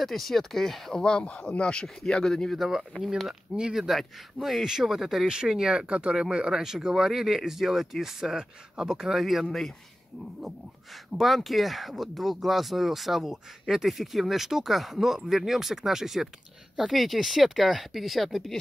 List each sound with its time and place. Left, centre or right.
0.0 s speech: centre
0.9 s speech: left
2.5 s speech: centre
4.6 s speech: centre
5.3 s speech: centre
5.9 s speech: right; by 9.6 s centre
11.1 s speech: centre